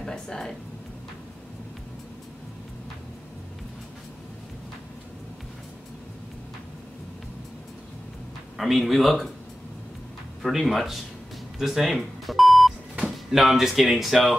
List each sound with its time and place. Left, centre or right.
0.0 s speech: centre
8.5 s speech: centre
10.4 s speech: centre
12.3 s beep: centre
12.9 s telephone dialing: centre
13.4 s speech: centre